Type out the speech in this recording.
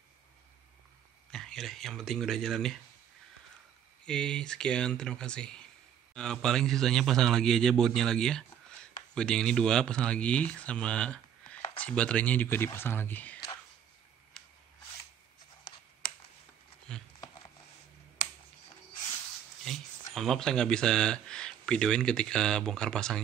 Nah, ya deh, yang penting udah jalan ya. Oke, sekian, terima kasih. Paling sisanya pasang lagi aja bautnya lagi ya. Buat yang ini dua pasang lagi, sama si baterainya juga dipasang lagi. Oke, mohon maaf saya nggak bisa videoin ketika bongkar pasangnya.